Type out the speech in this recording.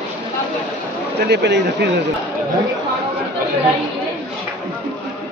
चलिए पहले इधर।